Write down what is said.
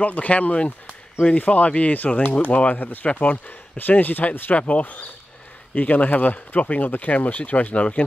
Dropped the camera in really 5 years sort of thing while I had the strap on. As soon as you take the strap off, you're going to have a dropping of the camera situation, I reckon.